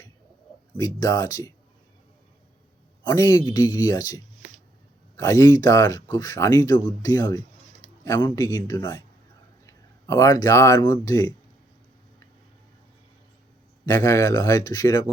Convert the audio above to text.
বিদ্যা আছে, অনেক ডিগ্রি আছে, কাজেই তার খুব শানিত বুদ্ধি হবে, এমনটি কিন্তু নয়। আবার যার মধ্যে দেখা গেল হয়তো সেরকম।